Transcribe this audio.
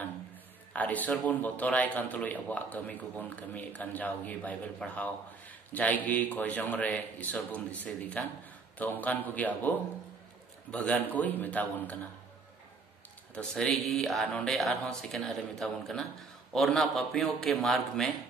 ᱟᱨ ᱤᱥᱚᱨ ᱵᱚᱱ ᱵᱚᱛᱚᱨᱟᱭ ᱠᱟᱱ ᱛᱩᱞᱩᱡ ᱟᱵᱚᱣᱟᱜ ᱠᱟᱹᱢᱤ ᱠᱚᱵᱚᱱ ᱠᱟᱹᱢᱤᱭᱮᱫ ᱠᱟᱱ, ᱡᱟᱣᱜᱮ ᱵᱟᱭᱵᱮᱞ ᱯᱟᱲᱦᱟᱣ, ᱡᱟᱭᱜᱮ ᱠᱚᱭᱡᱚᱝ ᱨᱮ ᱤᱥᱚᱨ ᱵᱚᱱ ᱫᱤᱥᱟᱹᱭᱮᱫᱮ ᱠᱟᱱ, ᱛᱚ ᱚᱱᱠᱟᱱ ᱠᱚᱜᱮ ᱟᱵᱚ ᱵᱷᱟᱹᱜᱟᱱ ᱠᱚᱭ ᱢᱮᱛᱟ ᱵᱚᱱ ᱠᱟᱱᱟ᱾ ᱟᱫᱚ ᱥᱟᱹᱨᱤᱜᱮ, ᱟᱨ ᱱᱚᱰᱮ ᱟᱨᱦᱚᱸ ᱥᱮᱠᱮᱱᱰ ᱟᱭᱟᱛ ᱨᱮ ᱢᱮᱛᱟ ᱵᱚᱱ ᱠᱟᱱᱟ, और ना पापियों के मार्ग में।